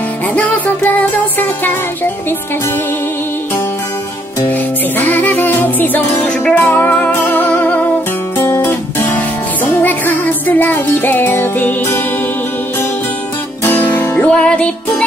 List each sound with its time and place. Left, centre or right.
4.5 s music: left
13.7 s music: left